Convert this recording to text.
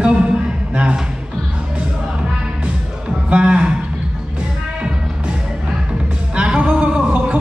Không? Nào. Và không.